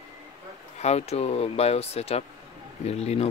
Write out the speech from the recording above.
How to BIOS setup your Lenovo.